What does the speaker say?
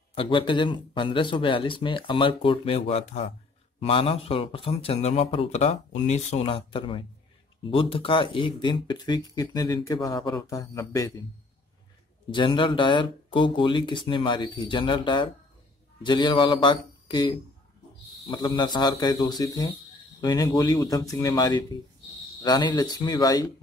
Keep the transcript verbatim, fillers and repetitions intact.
अकबर का जन्म पंद्रह सौ बयालीस में अमरकोट में हुआ था। मानव सर्वप्रथम चंद्रमा पर उतरा उन्नीस सौ उनहत्तर में। बुध का एक दिन पृथ्वी के कितने दिन के बराबर होता है? नब्बे दिन। जनरल डायर को गोली किसने मारी थी? जनरल डायर जलियांवाला बाग के मतलब नरसंहार का दोषी थे, तो इन्हें गोली उधम सिंह ने मारी थी। रानी लक्ष्मीबाई।